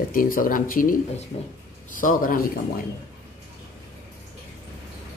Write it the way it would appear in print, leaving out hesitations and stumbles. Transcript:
300 ग्राम चीनी, इसमें 100 ग्राम का मोयन।